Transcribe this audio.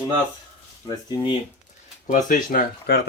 У нас на стіні класична карта.